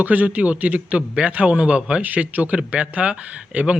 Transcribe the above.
চোখে যদি অতিরিক্ত ব্যথা অনুভব হয়, সেই চোখের ব্যথা এবং